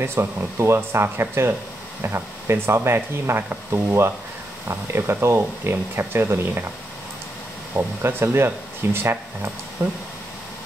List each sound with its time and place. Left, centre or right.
0.0 s speech: right
7.7 s speech: right